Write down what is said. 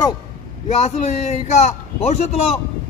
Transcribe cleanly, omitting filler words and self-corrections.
ఇక అసలు ఇక భవిష్యత్తులో.